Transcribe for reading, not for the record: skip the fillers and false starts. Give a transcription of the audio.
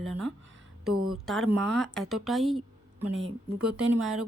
না। তো তার মা এতটাই মানে বিপত্তারিণী মায়ের।